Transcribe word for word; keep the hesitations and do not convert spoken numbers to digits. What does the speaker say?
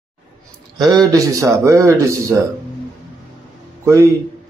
हे DC साहब, हे DC साहब, कोई।